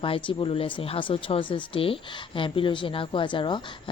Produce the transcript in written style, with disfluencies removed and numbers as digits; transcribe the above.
ဘာကြည့်ဖို့လိုလဲဆိုရင် household chores တွေ၊ပြီးလို့ရှိရင်နောက်ကကျတော့